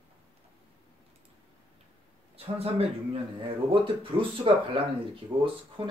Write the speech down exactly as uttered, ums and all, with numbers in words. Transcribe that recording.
천삼백육 년에 로버트 브루스가 반란을 일으키고 스코네.